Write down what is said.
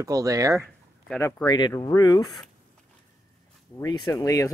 There, got upgraded roof recently as